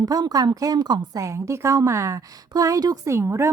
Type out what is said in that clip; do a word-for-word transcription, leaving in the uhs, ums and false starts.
เพิ่มความเข้มของแสงที่เข้ามา เพื่อให้ทุกสิ่งเริ่ม